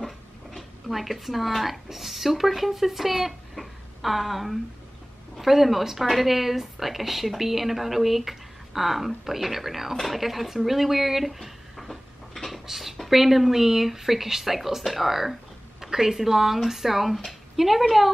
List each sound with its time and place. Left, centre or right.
0.0 s dog: centre
0.8 s a woman's voice: centre
12.4 s beatboxing: centre
12.6 s a sound: centre
13.1 s a woman's voice: centre